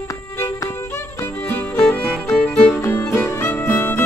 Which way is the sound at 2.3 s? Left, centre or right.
Left.